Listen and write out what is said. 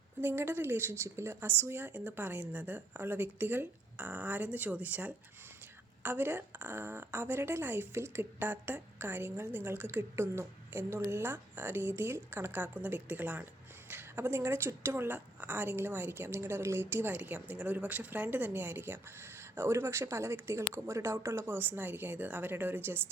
നിങ്ങളുടെ റിലേഷൻഷിപ്പിൽ അസൂയ എന്ന് പറയുന്നത് ഉള്ള വ്യക്തികൾ ആരെന്ന് ചോദിച്ചാൽ, അവർ അവരുടെ ലൈഫിൽ കിട്ടാത്ത കാര്യങ്ങൾ നിങ്ങൾക്ക് കിട്ടുന്നു എന്നുള്ള രീതിയിൽ കണക്കാക്കുന്ന വ്യക്തികളാണ്. അപ്പോൾ നിങ്ങളുടെ ചുറ്റുമുള്ള ആരെങ്കിലും ആയിരിക്കാം, നിങ്ങളുടെ റിലേറ്റീവ് ആയിരിക്കാം, നിങ്ങളുടെ ഒരുപക്ഷെ ഫ്രണ്ട് തന്നെ ആയിരിക്കാം, ഒരുപക്ഷെ പല വ്യക്തികൾക്കും ഒരു ഡൗട്ടുള്ള പേഴ്സൺ ആയിരിക്കാം ഇത്. അവരുടെ ഒരു ജസ്റ്റ്.